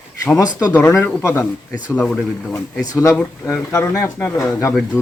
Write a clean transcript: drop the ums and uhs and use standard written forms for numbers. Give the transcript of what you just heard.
সমস্ত ধরনের উপাদান এই ছোলা বুটে বিদ্যমান। এই ছোলা বুটের কারণে আপনার গাভীর দুধ।